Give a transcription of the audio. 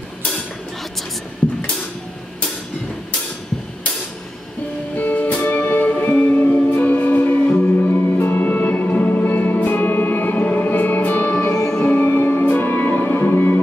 아, 짜증.